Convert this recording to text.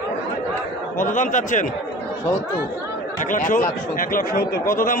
কত দাম চাচ্ছেন? 70। 1,70,000। কত দাম?